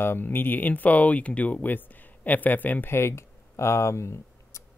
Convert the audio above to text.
MediaInfo. You can do it with FFmpeg.